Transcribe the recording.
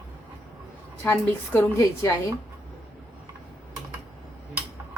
छान मिक्स करून घ्यायची आहे.